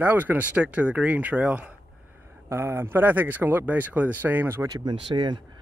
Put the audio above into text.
I was going to stick to the green trail, but I think it's going to look basically the same as what you've been seeing.